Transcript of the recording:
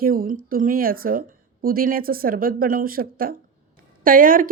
घेऊन तुम्ही याचं पुदिन्याचं सरबत बनवू शकता. तयार.